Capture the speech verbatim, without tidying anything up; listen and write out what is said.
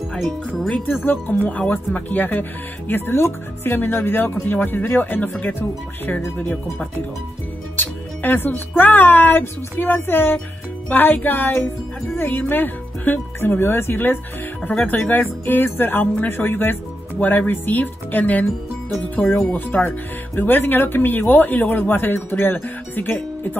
I create this look, cómo hago este maquillaje y este look. Sigan viendo el video, continue watching the video, and don't forget to share this video, compartirlo. And subscribe, suscríbanse. Bye, guys. Antes de irme, que se me olvidó decirles, I forgot to tell you guys, is that I'm going to show you guys what I received and then the tutorial will start. Les voy a enseñar lo que me llegó y luego les voy a hacer el tutorial. Así que it's